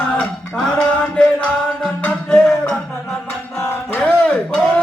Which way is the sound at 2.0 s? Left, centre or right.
Centre.